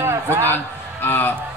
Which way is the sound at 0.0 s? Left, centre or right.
Right.